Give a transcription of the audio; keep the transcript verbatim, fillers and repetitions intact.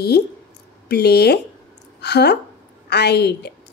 Play, h, eyed.